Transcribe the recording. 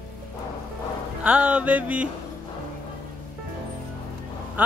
Ah, baby.